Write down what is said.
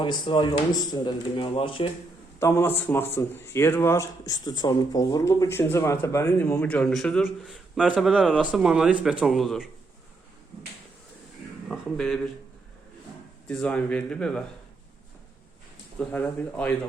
Magistral yolun üstündədir demək olar ki. Damına çıxmaq üçün yer var. Üstü çorlu pol vurulub. Bu ikinci mərtəbənin ümumi görünüşüdür. Mərtəbələr arası monolit betonludur. Baxın, belə bir dizayn verilib evə. Burada hələ bir ayı da.